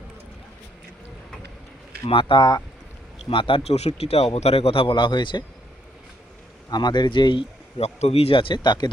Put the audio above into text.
মাতার 64টা অবতারের কথা বলা হয়েছে। আমাদের যেই রক্তবীজ আছে তাকে।